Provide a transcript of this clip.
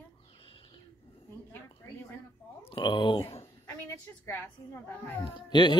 Thank you. Oh. I mean, it's just grass. He's not that high up. Here.